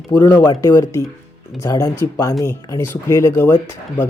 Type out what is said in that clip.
पूर्ण वाटेवरती झाडांची पाने आणि सुकलेलं गवत.